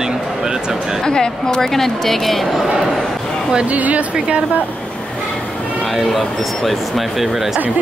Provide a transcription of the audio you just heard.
But it's okay. Okay, well we're going to dig in. What did you just freak out about? I love this place. It's my favorite ice cream.